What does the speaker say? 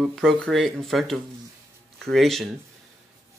Procreate in front of creation.